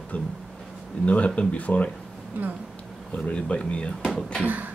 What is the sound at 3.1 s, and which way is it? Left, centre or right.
Speech, left.